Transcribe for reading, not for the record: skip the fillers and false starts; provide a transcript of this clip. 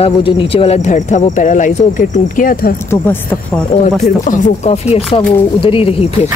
वो जो नीचे वाला धड़ था वो पैरालाइज होकर टूट गया था। तो बस और फिर वो काफ़ी अर्सा वो उधर ही रही फिर।